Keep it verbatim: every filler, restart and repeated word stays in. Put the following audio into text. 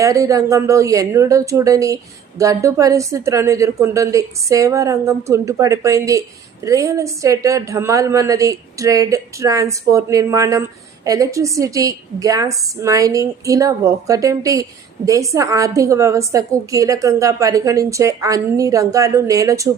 తయారీ రంగంలో ఎన్నడూ చూడని గడ్డు పరిస్థితులను ఎదుర్కొంటుంది. సేవా రంగం కుంటుపడిపోయింది. Real estate ఢమాల్మన్నది. ట్రేడ్, ట్రాన్స్పోర్ట్, నిర్మాణం, electricity, gas, mining ఇలా ఒక్కటేమిటి, దేశ ఆర్థిక వ్యవస్థకు కీలకంగా పరిగణించే అన్ని రంగాలు నేలచూపు.